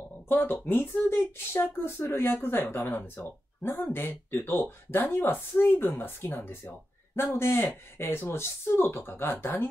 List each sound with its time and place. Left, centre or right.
0.3 s speech: left